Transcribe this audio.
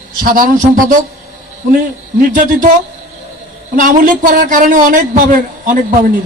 সাধারণ সম্পাদক, উনি নির্যাতিত, উনি আওয়ামী লীগ করার কারণে অনেকভাবে।